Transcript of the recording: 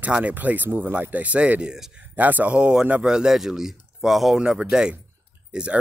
Tectonic plates moving like they say it is. That's a whole another allegedly for a whole nother day. Is